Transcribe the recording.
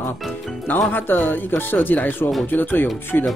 啊。然后它的一个设计来说，我觉得最有趣的。